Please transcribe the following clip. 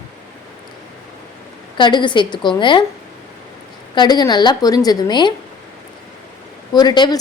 கடுகு சேர்த்துக்கோங்க. கடுகு நல்லா பொரிஞ்சதுமே 1 டேபிள்